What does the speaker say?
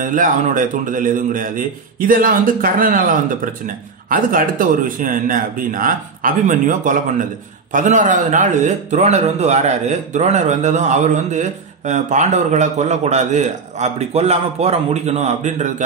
இல்ல அவனுடைய தூண்டுதல் எதுவும் கிடையாது. இதெல்லாம் வந்து கர்ணனால வந்த பிரச்சனை. அதுக்கு அடுத்த ஒரு விஷயம் என்ன அப்படின்னா, அபிமன்யுவை கொலை பண்ணது. 11வது நாள் துரோணர் வந்து வராரு. துரோணர் வந்ததும் அவர் வந்து பாண்டவர்களை கொல்லக்கூடாது, அப்படி கொல்லாம போற முடிக்கணும் அப்படின்றதுக்காக.